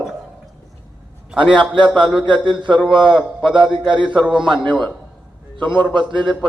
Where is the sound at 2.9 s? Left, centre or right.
Right.